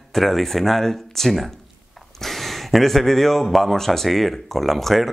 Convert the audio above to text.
tradicional china. En este vídeo vamos a seguir con la mujer.